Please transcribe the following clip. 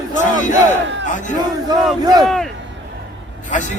주인이 아니라 다시.